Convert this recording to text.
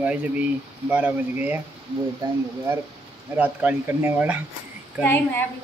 Guys अभी 12 बज गए हैं, वो टाइम हो गया यार रात काली करने वाला। टाइम है अभी।